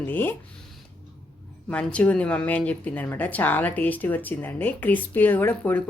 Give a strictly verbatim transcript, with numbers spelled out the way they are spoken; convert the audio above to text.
మంచిగా ఉంది మమ్మీ అని చెప్పింది అనమాట. చాలా టేస్టీగా వచ్చిందండి. క్రిస్పీగా కూడా పొడి.